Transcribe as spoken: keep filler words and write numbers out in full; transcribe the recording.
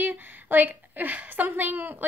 Like, something like.